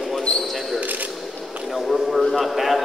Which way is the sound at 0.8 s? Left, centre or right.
Right.